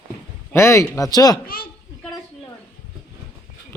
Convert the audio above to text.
ఏయ్ లచ్చు. ఇక్కడ.